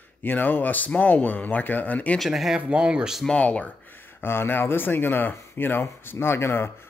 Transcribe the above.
You know, a small wound, like an inch and a half longer, smaller. Now, this ain't gonna, you know, it's not gonna